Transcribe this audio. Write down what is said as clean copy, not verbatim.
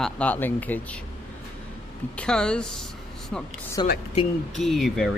At that linkage, because it's not selecting gear very